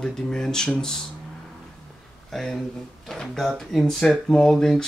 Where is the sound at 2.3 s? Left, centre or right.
Centre.